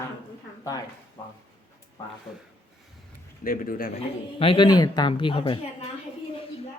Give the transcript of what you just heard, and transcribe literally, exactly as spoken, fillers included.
ใต้วัง ปลาสด เดินไปดูได้ไหม ไม่ก็นี่ตามพี่เข้าไป เทียนนะให้พี่ได้อีกแล้ว